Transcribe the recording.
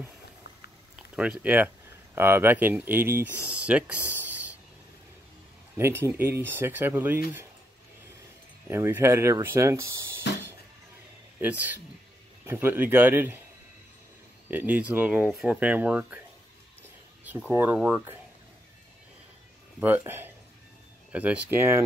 Back in 1986, I believe. And we've had it ever since. It's completely gutted. It needs a little floor pan work, some quarter work. But as I scan